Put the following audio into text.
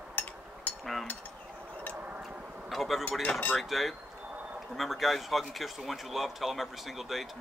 I hope everybody has a great day. Remember, guys, hug and kiss the ones you love. Tell them every single day.